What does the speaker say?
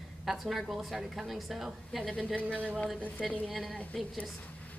That's when our goals started coming. So, yeah, they've been doing really well. They've been fitting in, and I think just